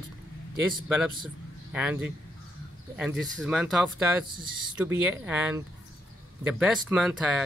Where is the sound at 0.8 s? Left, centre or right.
Centre.